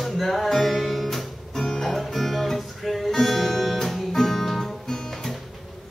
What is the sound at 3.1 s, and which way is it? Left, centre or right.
Guitar, centre.